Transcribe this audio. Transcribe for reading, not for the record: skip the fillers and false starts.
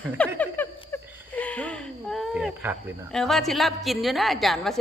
แปลกคักเลยเนาะ เออ ว่าสิรับกินอยู่นะอาจารย์ ว่าสิ